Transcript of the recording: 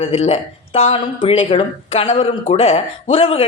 இல்லை. தானும் பிள்ளைகளும் கணவரும் கூட உறவுகள்.